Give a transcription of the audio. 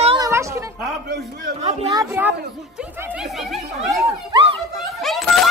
Não, eu acho que não. Abre, o Júlio. Abre, abre, abre. Vem, vem, vem, vem, vem. Ele falou.